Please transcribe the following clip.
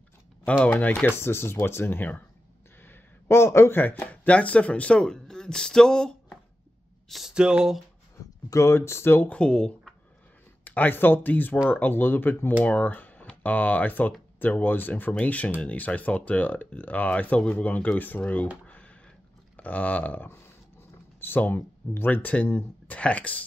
Oh, and I guess this is what's in here. Well, okay, that's different. So, still good, still cool. I thought these were a little bit more, I thought there was information in these. I thought we were going to go through some written text.